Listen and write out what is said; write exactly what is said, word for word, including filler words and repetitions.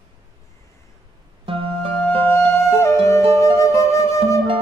(no speech)